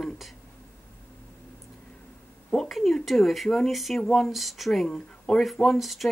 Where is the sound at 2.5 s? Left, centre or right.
Centre.